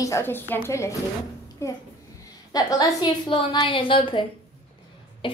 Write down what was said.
Otis Giantulis, yeah. But let's see if floor 9 is open. If